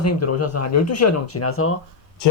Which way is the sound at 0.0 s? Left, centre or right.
Left.